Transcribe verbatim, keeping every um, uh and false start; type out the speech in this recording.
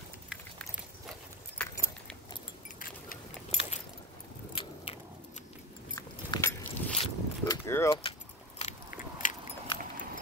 Good girl.